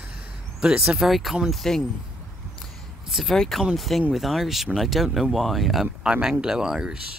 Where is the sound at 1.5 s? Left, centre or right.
Centre.